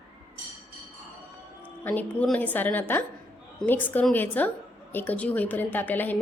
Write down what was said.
आणि पूर्ण हे सारण आता मिक्स करून घ्यायचं. एकजीव होईपर्यंत आपल्याला हे.